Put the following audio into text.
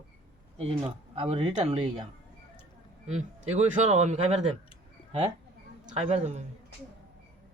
এই জন্য আবার রিটার্ন লই যাম। এগুলি সরাও, আমি খাইবার দেম। হ্যাঁ। খাইবার দেম আমি।